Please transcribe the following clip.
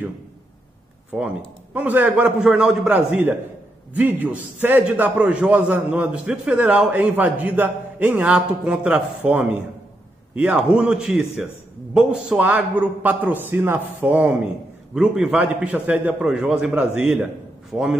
Fome. Vamos aí agora para o Jornal de Brasília. Vídeos. Sede da Aprosoja no Distrito Federal é invadida em ato contra a fome. Yahoo Notícias. Bolsoagro patrocina a fome. Grupo invade picha sede da Aprosoja em Brasília. Fome.